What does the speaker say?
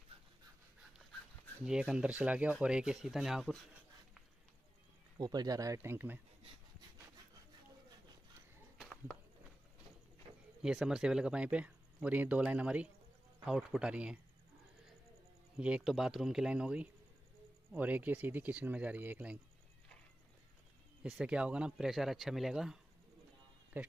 ये एक अंदर चला गया और एक ये सीधा यहाँ कुछ ऊपर जा रहा है टैंक में। ये समरसेबल का पाइप है और ये दो लाइन हमारी आउटपुट आ रही है। ये एक तो बाथरूम की लाइन हो गई और एक ये सीधी किचन में जा रही है एक लाइन। इससे क्या होगा ना, प्रेशर अच्छा मिलेगा।